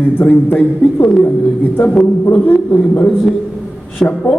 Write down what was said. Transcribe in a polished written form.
Treinta y pico de años, de que está por un proyecto que me parece chapó.